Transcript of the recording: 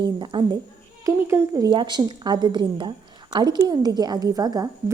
ಅಂದರೆ chemical reaction ಆದದ್ರಿಂದ ಅಡಿಕೆಯೊಂದಿಗೆ ಅಗಿಯುವಾಗ.